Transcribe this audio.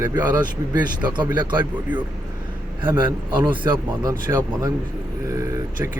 Bir araç bir 5 dakika bile kayboluyor. Hemen anons yapmadan, şey yapmadan çekiliyor.